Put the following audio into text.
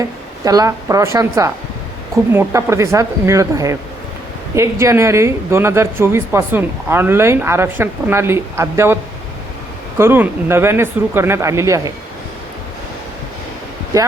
त्याला प्रवाशांचा खूप मोठा प्रतिसाद मिळत आहे. 1 जानेवारी 2024पासून ऑनलाईन आरक्षण प्रणाली अद्ययावत करून नव्याने सुरू करण्यात आलेली आहे. त्या.